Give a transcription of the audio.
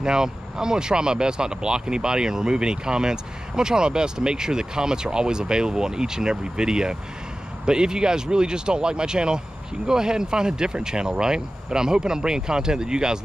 Now, I'm going to try my best not to block anybody and remove any comments. I'm going to try my best to make sure the comments are always available in each and every video. But if you guys really just don't like my channel, you can go ahead and find a different channel, right? But I'm hoping I'm bringing content that you guys